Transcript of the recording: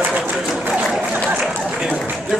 Anyway.